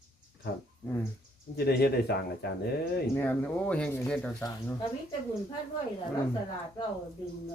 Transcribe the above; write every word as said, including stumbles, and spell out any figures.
ครับ อืม มันจะได้เฮ็ดได้สร้างอาจารย์เอ้ย แม่นโอ้เฮงเฮ็ดต่างๆเนาะ ก็มีแต่บุญพระด้วยล่ะเราสลาดเราดึง